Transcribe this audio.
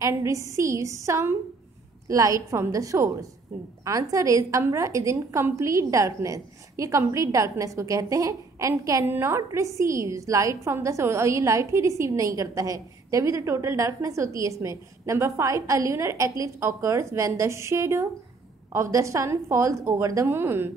And receive some light from the source. Answer is umbra is in complete darkness. ये complete darkness को कहते हैं। And can not receive light from the source, और ये light ही receive नहीं करता है, जब भी तो टोटल डार्कनेस होती है इसमें। Number 5, a lunar eclipse occurs when the shadow of the sun falls over the moon.